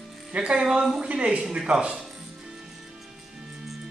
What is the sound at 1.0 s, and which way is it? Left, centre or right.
A woman's voice, right.